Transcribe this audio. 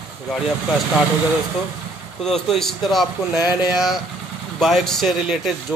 गाड़ी आपका स्टार्ट हो गया दोस्तों। तो दोस्तों इसी तरह आपको नया नया बाइक से रिलेटेड जो।